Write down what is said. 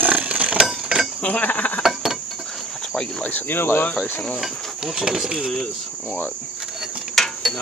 That's why you lay it You know what? Facing up. Why don't you just do this? What?